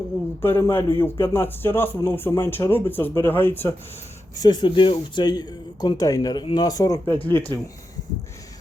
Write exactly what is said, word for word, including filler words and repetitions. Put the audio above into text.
Перемелюю в п'ятнадцять разів, воно все менше робиться, зберігається все сюди в цей контейнер на сорок п'ять літрів.